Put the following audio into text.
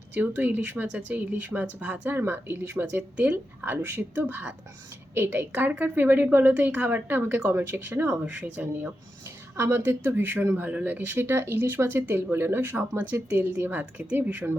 যেহেতু ইলিশ মাছ আছে, ইলিশ মাছ ভাজা আর ইলিশ মাছের তেল, আলু সিদ্ধ ভাত, এটাই। কার কার ফেভারিট বলো তো এই খাবারটা, আমাকে কমেন্ট সেকশানে অবশ্যই জানিও। আমাদের তো ভীষণ ভালো লাগে। সেটা ইলিশ মাছের তেল বলে নয়, সব মাছের তেল দিয়ে ভাত খেতে ভীষণ।